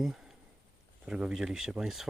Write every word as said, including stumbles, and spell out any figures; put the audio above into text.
Którego widzieliście Państwo.